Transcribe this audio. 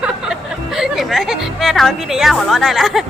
เห็นไหมแม่ทำให้พี่เนย่าหัวเราะได้แล้ว